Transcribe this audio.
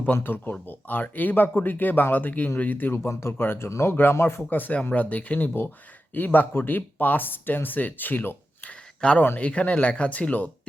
রূপান্তর করব। আর এই বাক্যটিকে বাংলা থেকে ইংরেজিতে রূপান্তর করার জন্য গ্রামার ফোকাসে আমরা দেখে নিব এই বাক্যটি পাস্ট টেন্সে ছিল, কারণ এখানে লেখা ছিল।